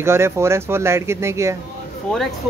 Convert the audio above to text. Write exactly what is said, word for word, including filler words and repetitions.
और ये four x four light कितने की है? Four x.